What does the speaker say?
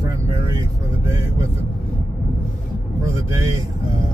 Friend Mary for the day.